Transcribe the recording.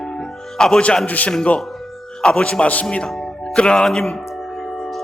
아버지 안 주시는 거 아버지 맞습니다. 그러나 하나님,